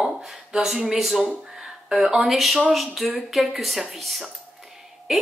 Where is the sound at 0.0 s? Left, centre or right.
Centre.